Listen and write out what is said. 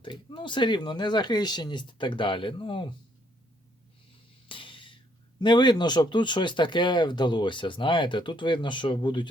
Ну, все рівно, незахищеність і так далі. Ну, не видно, щоб тут щось таке вдалося, знаєте. Тут видно, що будуть.